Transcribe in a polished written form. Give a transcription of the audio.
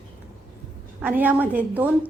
आणि यामध्ये 2